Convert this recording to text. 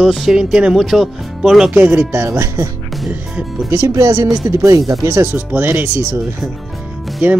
Shirin tiene mucho por lo que gritar, ¿va? Porque siempre hacen este tipo de hincapié a sus poderes y sus... Tiene